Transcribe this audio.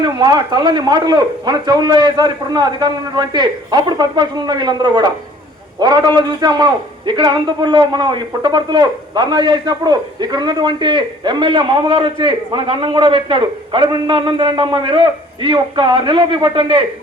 చల్లని మాటలు మన చెవుల్లో వేసారు ఇప్పుడున్న అధికారులు ఉన్నటువంటి, అప్పుడు ప్రతిపక్షంలో ఉన్న వీళ్ళందరూ కూడా. పోరాటంలో చూసాం మనం. ఇక్కడ అనంతపూర్లో మనం ఈ పుట్టపర్తిలో ధర్నా చేసినప్పుడు ఇక్కడ ఉన్నటువంటి ఎమ్మెల్యే మామగారు వచ్చి మనకు అన్నం కూడా పెట్టినాడు. కడుపు నిండా అన్నం తినండి అమ్మా మీరు, ఈ ఒక్క 6 నెలలు పట్టండి.